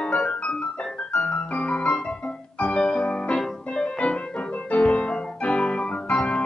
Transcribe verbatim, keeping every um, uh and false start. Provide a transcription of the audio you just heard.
(no speech)